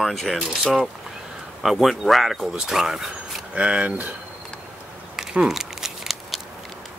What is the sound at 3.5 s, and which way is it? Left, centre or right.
Speech, right.